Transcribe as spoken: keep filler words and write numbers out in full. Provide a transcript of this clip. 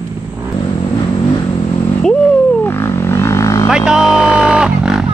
โอ้ ไปต่อ